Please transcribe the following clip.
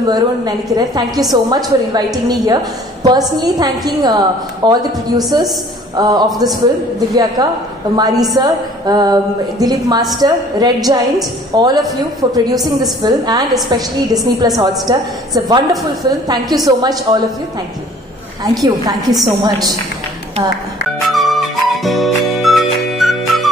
வரும்னு நினைக்கிறேன். Thank you so much for inviting me here. Personally thanking all the producers of this film, Divyaka, Mari sir, Dilip Master, Red Giant, all of you for producing this film, and especially Disney Plus Hotstar. It's a wonderful film. Thank you so much, all of you. Thank you. Thank you. Thank you so much.